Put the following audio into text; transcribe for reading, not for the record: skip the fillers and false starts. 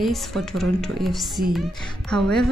Plays for Toronto FC. However,